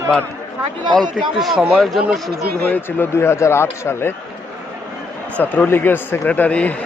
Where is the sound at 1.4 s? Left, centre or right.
Centre.